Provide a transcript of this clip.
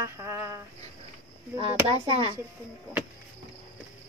Ha. Ah, basa. Cellphone ko.